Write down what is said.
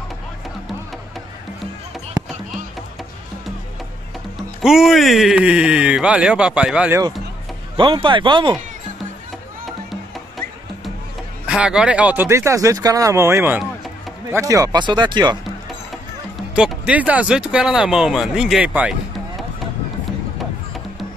Ui! Valeu, papai, valeu. Vamos, pai, vamos! Agora, ó, tô desde as 8 com ela na mão, hein, mano. Aqui, ó, passou daqui, ó. Tô desde as 8 com ela na mão, mano. Ninguém, pai.